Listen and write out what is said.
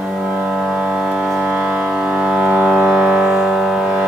(no speech)